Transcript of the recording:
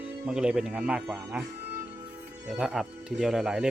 มันก็เลยเป็นอย่างนั้นมากกว่านะ แต่ถ้าอัดทีเดียวหลายๆเล่ม